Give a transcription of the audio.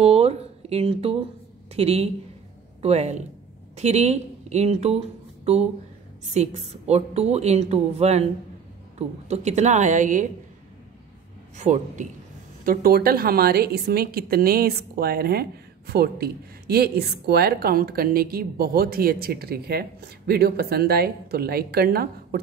4 into 3 12, 3 into 2 6 और 2 into 1 2, तो कितना आया ये 40। तो टोटल हमारे इसमें कितने स्क्वायर हैं? 40। ये स्क्वायर काउंट करने की बहुत ही अच्छी ट्रिक है। वीडियो पसंद आए तो लाइक करना और।